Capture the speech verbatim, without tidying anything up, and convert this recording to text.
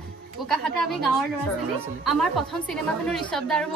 বোকাখাতৰ আমি গাঁৱৰ ল'ৰা ছোৱালী। আমাৰ প্ৰথম চিনেমাখনো ঋষভ দা আৰু।